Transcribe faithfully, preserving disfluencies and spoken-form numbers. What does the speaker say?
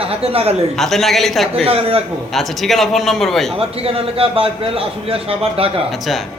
হাতে নাগালে। হাতে নাগালেই থাকবে। হাতে নাগালে রাখবো। আচ্ছা, ঠিকানা, ফোন নম্বর ভাই? আমার ঠিকানা লেখা বাইপাইল, আশুলিয়া, সাভার, ঢাকা। আচ্ছা।